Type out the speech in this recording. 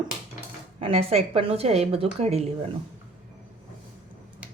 અને સાઈડ પરનું છે એ બધું કાઢી લેવાનું.